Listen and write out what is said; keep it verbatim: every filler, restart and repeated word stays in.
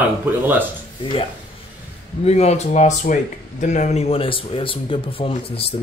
We'll put you on the list. Yeah. Moving on to last week. Didn't have any winners, but we had some good performances.